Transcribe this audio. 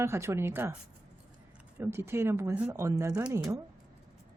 같이 올리니까 좀 디테일한 부분에서는 엇나가네요.